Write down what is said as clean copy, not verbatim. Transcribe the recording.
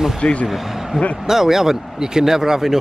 Enough cheese in it. No, we haven't. You can never have enough.